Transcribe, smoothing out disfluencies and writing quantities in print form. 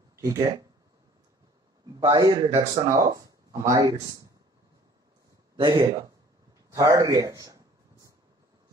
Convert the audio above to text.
ठीक है, by reduction of amides. देखिएगा थर्ड रिएक्शन।